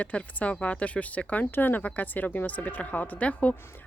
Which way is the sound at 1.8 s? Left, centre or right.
Left.